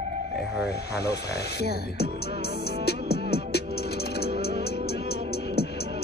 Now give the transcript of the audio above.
And her high notes are actually ridiculous.